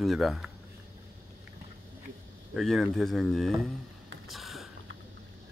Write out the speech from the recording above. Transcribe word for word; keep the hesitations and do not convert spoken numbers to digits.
입니다. 여기는 대성리.